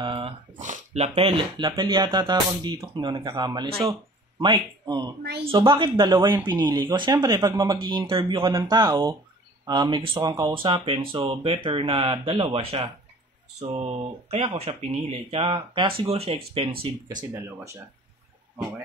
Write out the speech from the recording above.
Lapel. Lapel yata tawag dito kung hindi ako nagkakamali. So, mic. Oh. So, bakit dalawa yung pinili ko? Siyempre, pag mag-i-interview ka ng tao, may gusto kang kausapin, so better na dalawa siya. So, kaya ko siya pinili. Kaya siguro siya expensive kasi dalawa siya. Okay.